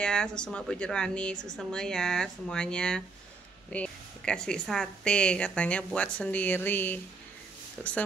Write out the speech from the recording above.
Ya, suksema Bu Jeroani, suksema ya semuanya. Nih dikasih sate katanya buat sendiri. Suksema.